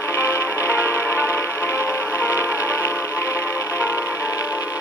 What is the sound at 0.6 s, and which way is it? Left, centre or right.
Music, left.